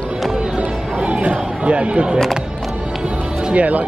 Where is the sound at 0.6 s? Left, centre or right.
Right.